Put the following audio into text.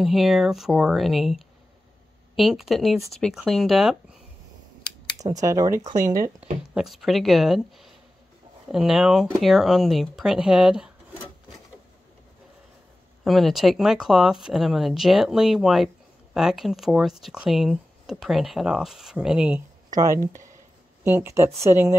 Here for any ink that needs to be cleaned up. Since I'd already cleaned it, looks pretty good. And now here on the print head, I'm going to take my cloth and I'm going to gently wipe back and forth to clean the print head off from any dried ink that's sitting there.